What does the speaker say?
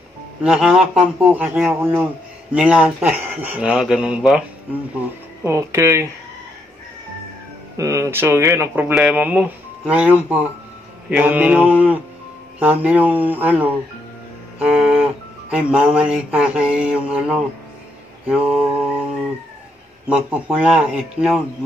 Nasarapan po kasi ako nung nilasa. Na, ganun ba? Po. Okay. So, yun ang problema mo. Ngayon po, sabi nung ano, ay bawal kasi yung ano, yung mapupula, itlog.